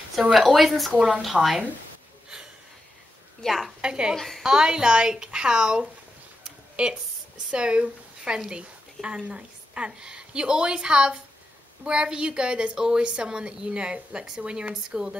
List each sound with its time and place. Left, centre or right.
0.3 s a woman's voice: centre
0.9 s a woman's voice: right
1.2 s a woman's voice: centre
3.4 s a woman's voice: centre
3.8 s a woman's voice: right
6.4 s a sound: right
9.3 s a woman's voice: right